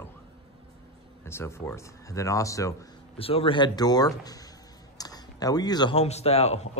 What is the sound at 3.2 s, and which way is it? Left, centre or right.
A man's voice, left.